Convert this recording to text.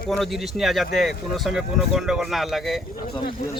কোনো জিনিস নিয়ে যাতে কোনো সময় কোনো গন্ডগোল না লাগে।